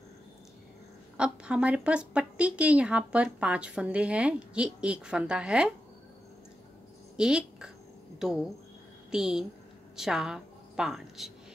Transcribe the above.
अब हमारे पास पट्टी के यहाँ पर 5 फंदे हैं, ये एक फंदा है, 1 2 3 4 5।